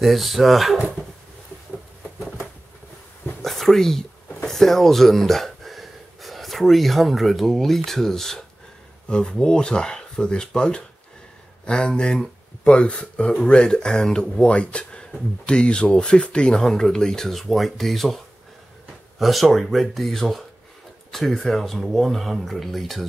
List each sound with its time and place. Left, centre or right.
0.0 s speech: centre
3.4 s a sound: centre
4.5 s speech: centre